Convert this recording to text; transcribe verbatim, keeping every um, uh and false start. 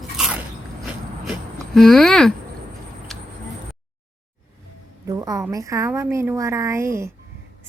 หืม ดูออกไหมคะว่าเมนูอะไร